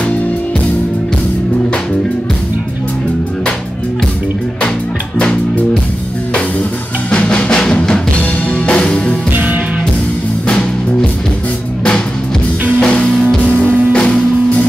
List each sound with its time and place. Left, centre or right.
7.1 s music: left
12.8 s music: left